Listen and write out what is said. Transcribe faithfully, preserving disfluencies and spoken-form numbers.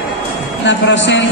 Να προσέλθει.